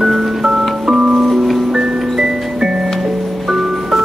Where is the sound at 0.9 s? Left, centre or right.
Right.